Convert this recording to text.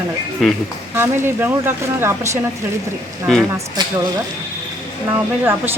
ನನಗೆ. ಆಮೇಲೆ ಬೆಂಗಳೂರು ಡಾಕ್ಟರ್ ನನಗೆ ಆಪ್ರೇಷನ್ ಅಂತ ಹೇಳಿದ್ರಿ ನಾರಾಯಣ ಹಾಸ್ಪಿಟ್ಲ್ ಒಳಗೆ. ನಾವು ಆಮೇಲೆ ಆಪ್ರೇಷನ್.